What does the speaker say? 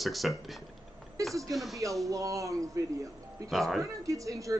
Accepted. This is gonna be a long video because Brenner gets injured.